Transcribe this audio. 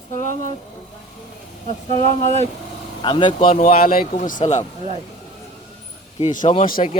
আসসালামু আলাইকুম। আপনি কোন? ওয়ালাইকুম আসসালাম। কি সমস্যা কি?